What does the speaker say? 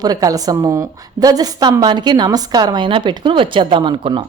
కలసము, ధ్వజస్తంభానికి నమస్కారమైనా పెట్టుకుని వచ్చేద్దాం అనుకున్నాం.